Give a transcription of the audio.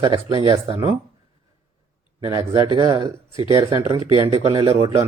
ఒకసారి ఎక్స్ప్లెయిన్ చేస్తాను. నేను ఎగ్జాక్ట్గా city air centre నుంచి పిఎన్టీ కాలనీలో రోడ్లో.